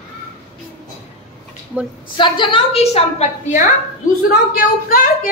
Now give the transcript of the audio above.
सज्जनों की संपत्तियां दूसरों के उपकार के।